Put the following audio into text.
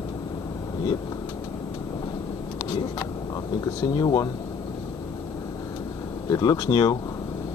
Yep. Yep, I think it's a new one. It looks new.